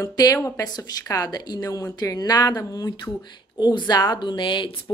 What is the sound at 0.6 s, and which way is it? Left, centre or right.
A woman's voice, left.